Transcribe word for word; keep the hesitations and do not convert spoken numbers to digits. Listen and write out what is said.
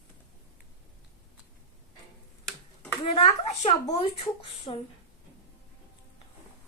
Burada arkadaşlar boyu çok uzun.